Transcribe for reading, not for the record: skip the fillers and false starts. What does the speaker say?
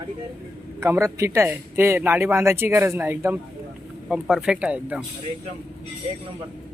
कमरत fit आहे ते, नाडी बांधायची गरज नाही, एकदम परफेक्ट आहे एकदम. अरे, एकदम एक नंबर.